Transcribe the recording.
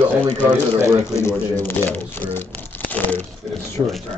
The only cards that are worth anything. Yeah. It's true.